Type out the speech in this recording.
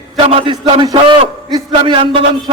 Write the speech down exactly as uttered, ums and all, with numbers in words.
জামাত ইসলামী সহ ইসলামী আন্দোলন।